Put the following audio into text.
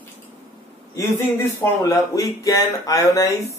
Using this formula, we can ionize